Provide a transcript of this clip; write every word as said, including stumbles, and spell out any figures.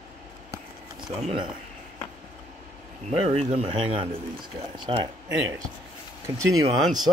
So I'm gonna, for whatever reason, I'm gonna hang on to these guys. All right. Anyways, continue on. So.